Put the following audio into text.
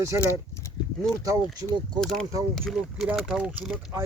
Köseler, Nur Tavukçuluk, Kozan Tavukçuluk, Güral Tavukçuluk,